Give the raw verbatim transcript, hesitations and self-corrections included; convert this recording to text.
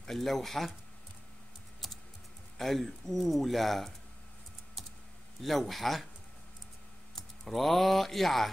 اللوحة الأولى لوحة رائعة.